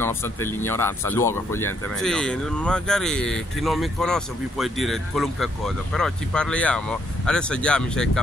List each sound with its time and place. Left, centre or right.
0.0 s speech: centre
1.6 s speech: left
2.0 s speech: centre